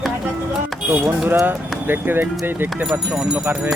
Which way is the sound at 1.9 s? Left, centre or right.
Right.